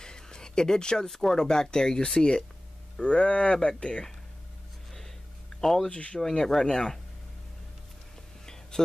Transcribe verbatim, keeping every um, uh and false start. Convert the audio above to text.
It did show the Squirtle back there. You see it right back there. All this is showing it right now. So.